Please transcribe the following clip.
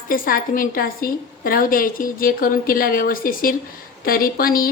ते 7 मिनटं अशी राहू द्यायची, जे करून तिला व्यवस्थितशीर तरी पण येईल.